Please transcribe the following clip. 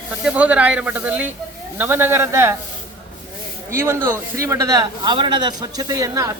ಸತ್ಯಬೋಧರಾಯರ ಮಠದಲ್ಲಿ ನವನಗರದ ಈ ಒಂದು ಶ್ರೀಮಠದ ಆವರಣದ ಸ್ವಚ್ಛತೆಯನ್ನು.